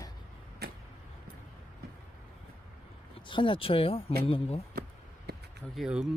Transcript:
산야초예요. 먹는 거. 여기.